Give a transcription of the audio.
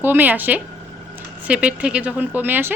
কমে আসে, শেপের থেকে যখন কমে আসে।